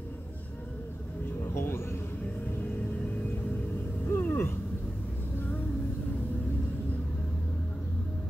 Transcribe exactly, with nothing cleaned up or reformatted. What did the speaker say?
Hold.